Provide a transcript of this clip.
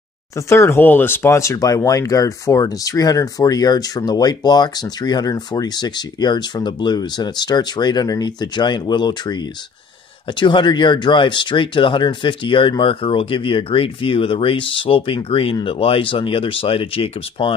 The third hole is sponsored by Weingard Ford and is 340 yards from the white blocks and 346 yards from the blues, and it starts right underneath the giant willow trees. A 200-yard drive straight to the 150-yard marker will give you a great view of the raised sloping green that lies on the other side of Jacob's Pond.